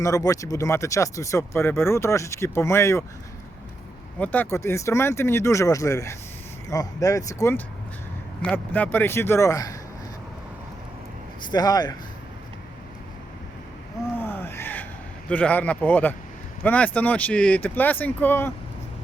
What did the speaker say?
На роботі буду мати час, то все переберу трошечки, помию. Отак от. Інструменти мені дуже важливі. О, 9 секунд на перехід дороги. Встигаю. Ой, дуже гарна погода. 12 ночі, теплесенько.